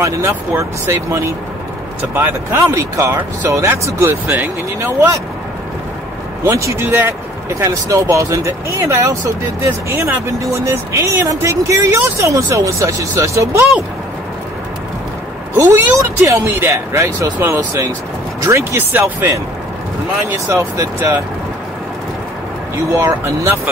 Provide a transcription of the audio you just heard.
Find enough work to save money to buy the comedy car, so that's a good thing. And you know what? Once you do that, it kind of snowballs into, and I also did this, and I've been doing this, and I'm taking care of your so-and-so and such and such. So boom! Who are you to tell me that, right? So it's one of those things. Drink yourself in. Remind yourself that you are enough.